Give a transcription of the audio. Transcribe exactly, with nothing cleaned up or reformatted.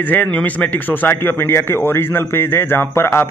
है numismatic society of India के original page है, जहां पर आप।